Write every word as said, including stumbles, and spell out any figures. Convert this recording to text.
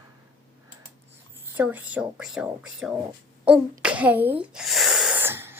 Все, все, все, все. Окей.